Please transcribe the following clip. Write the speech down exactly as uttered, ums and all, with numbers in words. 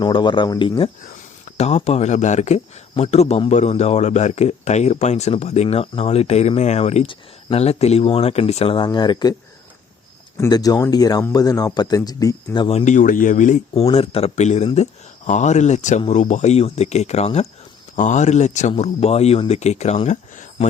வர்ற வண்டிங்க. டாப் அவைலபிளாக இருக்குது மற்றும் பம்பர் வந்து அவைலபிளாக இருக்குது. டயர் பாயிண்ட்ஸ்னு பார்த்தீங்கன்னா நாலு டயருமே ஆவரேஜ், நல்ல தெளிவான கண்டிஷனில் தாங்க இருக்குது. இந்த ஜாண்டியர் ஐம்பது நாற்பத்தஞ்சு டி இந்த வண்டியுடைய விலை ஓனர் தரப்பிலிருந்து ஆறு லட்சம் ரூபாய் வந்து கேட்குறாங்க. ஆறு லட்சம் ரூபாய் வந்து கேட்குறாங்க.